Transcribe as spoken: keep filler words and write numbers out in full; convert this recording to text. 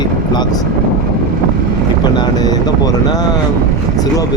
Vlogs. இப்போ நான் எங்கே போகிறேன்னா சிறுவாபுரி.